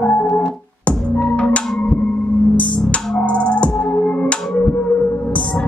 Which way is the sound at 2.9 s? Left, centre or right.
Left.